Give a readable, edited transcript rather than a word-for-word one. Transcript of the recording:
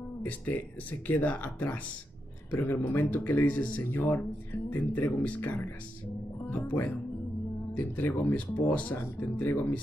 Se queda atrás. Pero en el momento que le dices: Señor, te entrego mis cargas, no puedo. Te entrego a mi esposa, te entrego a mis